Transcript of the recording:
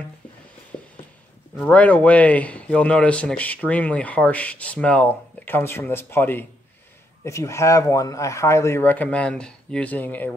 Right away, you'll notice an extremely harsh smell that comes from this putty. If you have one, I highly recommend using a